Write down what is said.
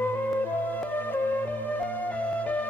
(no speech)